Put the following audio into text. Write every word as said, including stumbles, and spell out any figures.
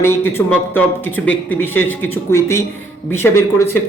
কিছু মক্তব, কিছু ব্যক্তি বিশেষ, কিছু কুয়েতি ভিসা বের করেছে।